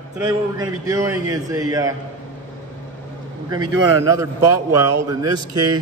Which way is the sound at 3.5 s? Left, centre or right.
Centre.